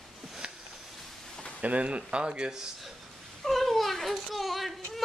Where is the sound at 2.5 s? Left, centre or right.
Centre.